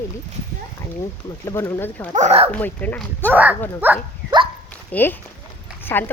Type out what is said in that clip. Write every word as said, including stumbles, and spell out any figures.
केली आणि म्हटलं बनवूनच घ्यावं, कारण की मैत्रीण आहे, छान बनवते. ए शांत.